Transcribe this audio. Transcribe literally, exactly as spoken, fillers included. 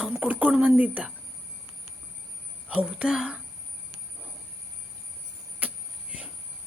ಅವನು ಕುಡ್ಕೊಂಡು ಬಂದಿದ್ದ. ಹೌದಾ?